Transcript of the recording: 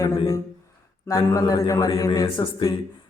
നന്മ നിറഞ്ഞ മറിയമേ സ്വസ്തി.